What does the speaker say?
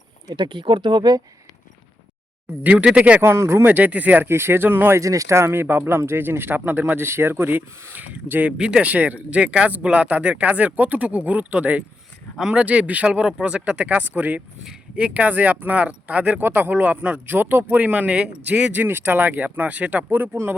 এটা কি করতে হবে? ডিউটি থেকে এখন রুমে যাইতেছি আর কি, সেজন্য এই জিনিসটা আমি ভাবলাম যে এই জিনিসটা আপনাদের মাঝে শেয়ার করি যে বিদেশের যে কাজগুলা তাদের কাজের কতটুকু গুরুত্ব দেয়। আমরা যে বিশাল বড় প্রজেক্টটাতে কাজ করি, এই কাজে আপনার তাদের কথা হলো আপনার যত পরিমাণে যে জিনিসটা লাগে আপনার সেটা পরিপূর্ণ।